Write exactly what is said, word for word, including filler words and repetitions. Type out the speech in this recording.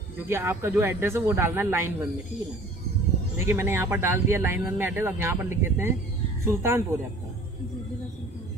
जो कि आपका जो एड्रेस है वो डालना है लाइन वन में, ठीक है ना। देखिए मैंने यहाँ पर डाल दिया लाइन वन में एड्रेस। अब यहाँ पर लिख देते हैं सुल्तानपुर है आपका।